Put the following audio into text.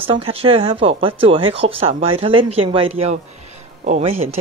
Storm Catcher ฮะบอกว่าจั่วให้ครบ 3 ใบถ้าเล่นเพียงใบเดียว โอ้ไม่เห็น